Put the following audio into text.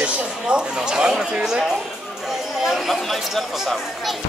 En dan bang natuurlijk. Laat hem even zelf vasthouden.